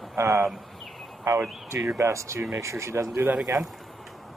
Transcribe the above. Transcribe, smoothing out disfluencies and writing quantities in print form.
I would do your best to make sure she doesn't do that again.